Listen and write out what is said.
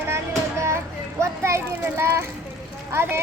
ನಾನಿವಾಗ ಓದ್ತಾ ಇದ್ದೀನಲ್ಲ, ಆದರೆ.